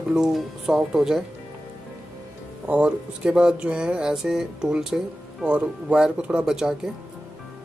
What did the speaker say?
Glue soft हो जाए। और उसके बाद जो है ऐसे टूल से और वायर को थोड़ा बचा के।